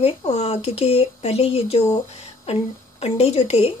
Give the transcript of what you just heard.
क्योंकि पहले ये जो अंडे जो थे।